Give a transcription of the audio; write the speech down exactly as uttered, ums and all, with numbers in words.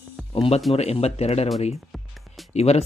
ಒಂಬತ್ತು ನೂರ ಎಂಬತ್ತೆರಡರವರೆಗೆ. ಇವರ.